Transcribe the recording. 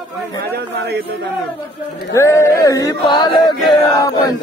माझ्यावर मारा घेतलं तांदूळ. हे ही पालके आपण.